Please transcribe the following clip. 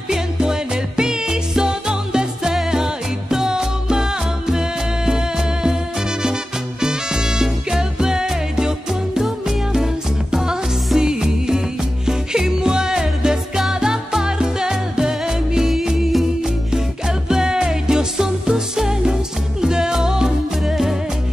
Arrepiento en el piso donde sea y tómame. Qué bello cuando me amas así y muerdes cada parte de mí. Qué bellos son tus celos de hombre.